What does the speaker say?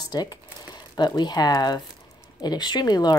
But we have an extremely large.